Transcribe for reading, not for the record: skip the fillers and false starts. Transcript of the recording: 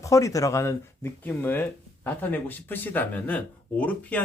펄이 들어가는 느낌을 나타내고 싶으시다면은 오르피아.